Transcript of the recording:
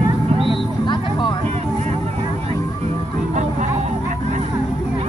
That's a car.